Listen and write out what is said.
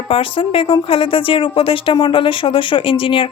Person Begum Khaleda জিয়ার উপদেষ্টা মণ্ডলের সদস্য ইঞ্জিনিয়ার।